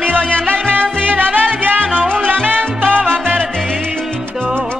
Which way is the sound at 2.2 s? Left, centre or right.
Right.